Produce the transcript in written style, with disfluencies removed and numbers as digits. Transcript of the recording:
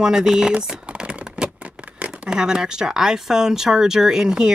One of these. I have an extra iPhone charger in here.